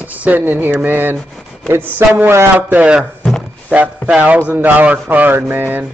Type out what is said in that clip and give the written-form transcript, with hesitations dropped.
Sitting in here, man. It's somewhere out there. That $1,000 card, man.